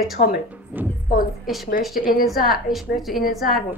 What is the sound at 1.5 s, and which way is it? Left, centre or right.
A woman's voice, centre.